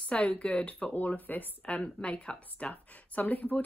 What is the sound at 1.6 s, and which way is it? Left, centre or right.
A woman's voice, left.